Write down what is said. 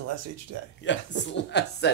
Less each day. Yes, less.